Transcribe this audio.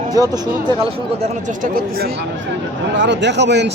যেহেতু শুরুতে কালেকশন করে দেখানোর চেষ্টা করতেছি, আমরা আরো দেখাবো।